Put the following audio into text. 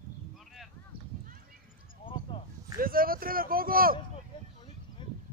Влизай вътре, бе, Гого!